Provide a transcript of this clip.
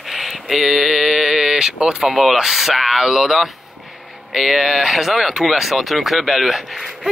És ott van valahol a szálloda. Ez nem olyan túl messze van tőlünk, körülbelül.